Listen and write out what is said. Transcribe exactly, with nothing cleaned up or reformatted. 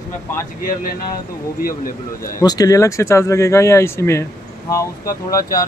इसमें पांच गियर लेना है तो वो भी अवेलेबल हो जाएगा। उसके लिए अलग से चार्ज लगेगा या इसी में है? हाँ, उसका थोड़ा चार्ज।